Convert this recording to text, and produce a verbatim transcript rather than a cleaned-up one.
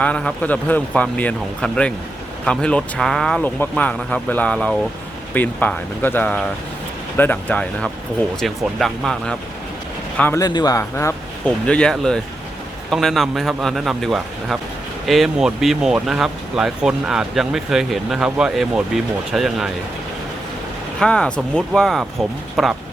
นะครับ ก็จะเพิ่มความเนียนของคันเร่งทำให้รถช้าลงมากๆนะครับ เวลาเราปีนป่ายมันก็จะ ได้ดั่งใจนะครับ โอ้โห เสียงฝนดังมากนะครับ พามาเล่นดีกว่านะครับ ปุ่มเยอะแยะเลย ต้องแนะนำไหมครับอ่าแนะนำดีกว่านะครับ A mode B mode นะครับ หลายคนอาจยังไม่เคยเห็นนะครับว่า A mode B mode ใช้ยังไง ถ้าสมมุติว่าผมปรับ